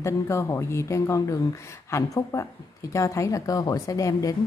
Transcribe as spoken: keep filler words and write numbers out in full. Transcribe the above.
Tin cơ hội gì trên con đường hạnh phúc á, thì cho thấy là cơ hội sẽ đem đến.